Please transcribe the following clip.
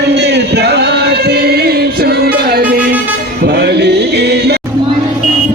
ప్రార్థించుడని పలికిన.